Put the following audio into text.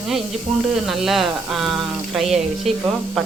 இஞ்சி பூண்டு நல்லா ஃப்ரை ஆகிடுச்சு. இப்போது.